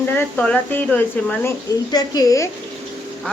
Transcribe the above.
তলাতেই রয়েছে, মানে এইটাকে।